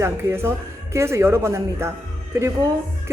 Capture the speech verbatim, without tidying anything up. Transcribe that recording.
않기 위해서 계속 여러 번 합니다. 그리고.